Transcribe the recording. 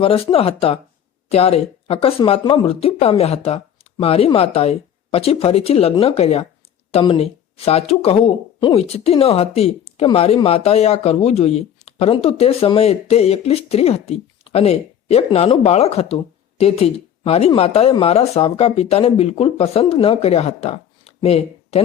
વર્ષના હતા ત્યારે અકસ્માતમાં મૃત્યુ પામ્યા હતા. મારી માતાએ પછી ફરીથી લગ્ન કર્યા. તમને સાચું કહું, હું ઈચ્છતી ન હતી કે મારી માતાએ આ કરવું જોઈએ, પરંતુ તે સમયે તે એકલી સ્ત્રી હતી અને એક નાનું બાળક હતું. તેથી જ મારી માતાએ મારા સાવકા પિતાને બિલકુલ પસંદ ન કર્યા હતા. મેં તેને